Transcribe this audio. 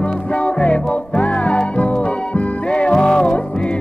São revoltados, se os